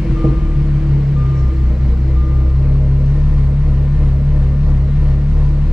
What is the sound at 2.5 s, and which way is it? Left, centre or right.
Vehicle, centre.